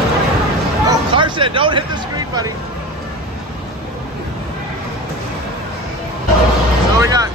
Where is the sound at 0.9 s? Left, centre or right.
Centre.